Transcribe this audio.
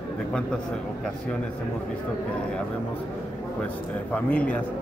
De cuántas ocasiones hemos visto que habemos pues familias.